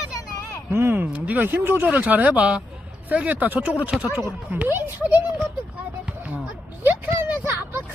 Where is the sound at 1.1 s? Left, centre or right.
Right.